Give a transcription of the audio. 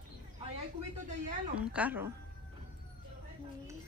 Ahí hay cubitos de hielo. Un carro.